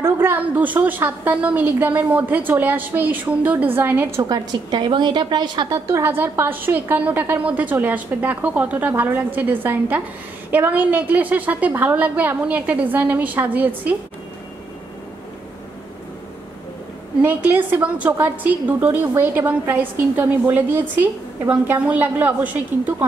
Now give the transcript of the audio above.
12 গ্রাম 257 মিলিগ্রামের মধ্যে চলে আসবে এই সুন্দর ডিজাইনের চোকার চিকটা এবং এটা প্রায় 77,551 টাকার মধ্যে চলে আসবে। দেখো কতটা ভালো লাগছে ডিজাইনটা এবং এই নেকলেসের সাথে ভালো লাগবে এমনই একটা ডিজাইন আমি সাজিয়েছি। নেকলেস এবং চোকার চিক দুটোরই ওয়েট এবং প্রাইস কিন্তু আমি বলে দিয়েছি এবং কেমন লাগলো অবশ্যই কিন্তু।